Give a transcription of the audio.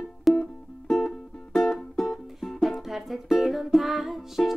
Egy perc, egy pillantás, és.